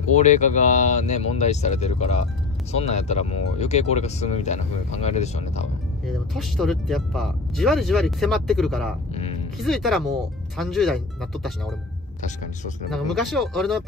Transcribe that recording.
高齢化がね、問題視されてるから、そんなんやったらもう余計高齢化進むみたいな風に考えるでしょうね、多分。でも年取るってやっぱじわりじわり迫ってくるから、気づいたらもう30代になっとったしな、俺も。確かにそうですね。なんか昔は俺のやっぱ。